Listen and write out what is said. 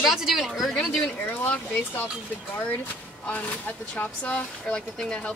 We're gonna do an airlock based off of the guard on at the chop saw, or like the thing that helps.